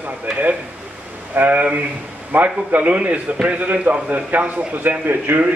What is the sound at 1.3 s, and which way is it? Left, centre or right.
A man's voice, right.